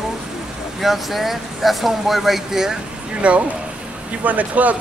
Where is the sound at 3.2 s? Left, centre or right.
Right.